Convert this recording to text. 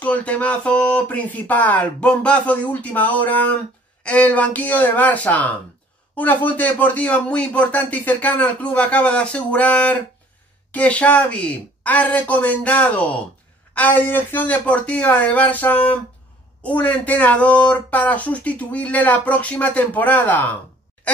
Con el temazo principal, bombazo de última hora, el banquillo de Barça. Una fuente deportiva muy importante y cercana al club acaba de asegurar que Xavi ha recomendado a la dirección deportiva de Barça un entrenador para sustituirle la próxima temporada.